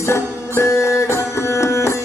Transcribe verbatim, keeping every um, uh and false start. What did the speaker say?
ಚಂಡೆಗಣ್ಣಿ.